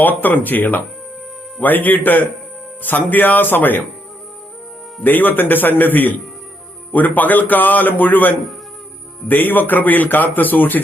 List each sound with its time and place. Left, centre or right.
0.0 s a man's voice: left
5.0 s a man's voice: left